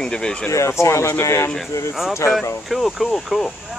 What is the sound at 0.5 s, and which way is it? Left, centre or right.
Speech, left.